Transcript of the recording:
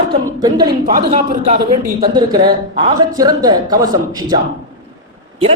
பெண்களின் பாதுகாப்பிற்காக வேண்டி தந்திருக்கிற ஆகச் சிறந்த கவசம் ஹிஜாப்.